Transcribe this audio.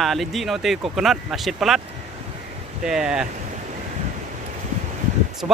Leit dih noh te coconut la shit palat. Te.